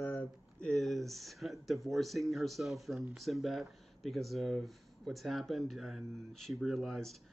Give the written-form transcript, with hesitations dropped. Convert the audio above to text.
is divorcing herself from Sinbad because of what's happened, and she realized.